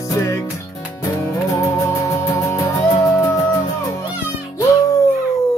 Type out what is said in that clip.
Sick More. Woo!